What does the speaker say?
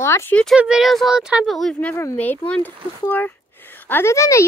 Watch YouTube videos all the time, but we've never made one before. Other than the